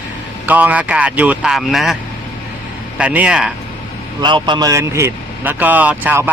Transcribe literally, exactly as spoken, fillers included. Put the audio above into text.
กองอากาศอยู่ต่ำนะ แต่เนี่ย เราประเมินผิดแล้วก็ชาวบ้าน